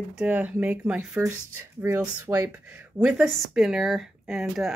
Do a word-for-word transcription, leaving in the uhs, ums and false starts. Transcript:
Uh, make my first real swipe with a spinner, and uh,